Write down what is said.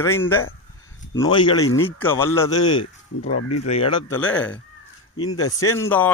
நிறைந்த நோய்களை நீக்க வல்லது அப்படின்ற இடத்துல இந்த சேந்தா.